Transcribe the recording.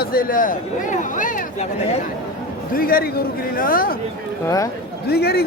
দুই গাড়ি গরু কিনি না? হ্যাঁ, দুই গাড়ি।